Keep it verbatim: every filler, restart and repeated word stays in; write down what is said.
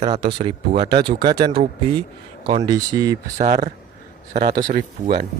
seratus ribu. Ada juga Chen Ruby kondisi besar seratus ribuan.